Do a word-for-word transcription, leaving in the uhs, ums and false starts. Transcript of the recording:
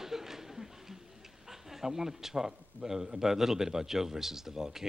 I want to talk uh, about a little bit about Joe versus the Volcano.